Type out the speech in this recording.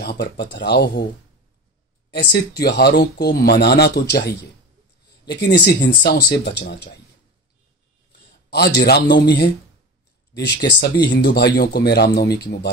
जहां पर पथराव हो, ऐसे त्योहारों को मनाना तो चाहिए, लेकिन ऐसी हिंसाओं से बचना चाहिए। आज रामनवमी है। देश के सभी हिंदू भाइयों को मैं रामनवमी की मुबारक।